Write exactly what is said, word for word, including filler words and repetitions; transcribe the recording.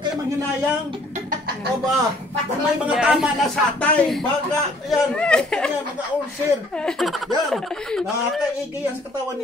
Kayo manghinayang. O ba, kung may mga tama na sa atay, baga, yan, okay yan, mga ulcer. Yan, nakakaigi yan sa katawan.